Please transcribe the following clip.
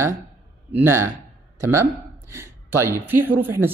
نا. تمام؟ طيب في حروف إحنا.